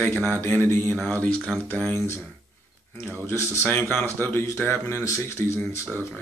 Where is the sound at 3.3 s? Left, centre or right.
Left.